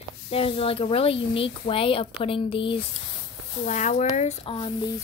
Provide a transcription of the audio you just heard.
There's like a really unique way of putting these flowers on these.